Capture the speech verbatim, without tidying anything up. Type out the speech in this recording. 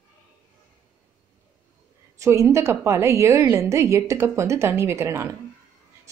So இந்த கப்பால் ஏழுலேருந்து எட்டு கப் வந்து தண்ணி வைக்கிறேன் நான்.